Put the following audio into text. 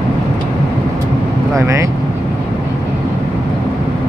อร่อยไหม?